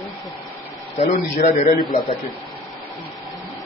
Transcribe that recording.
Tu es allé au Nigeria derrière lui pour l'attaquer.